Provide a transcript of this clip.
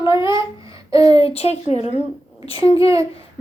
Çekmiyorum. Çünkü.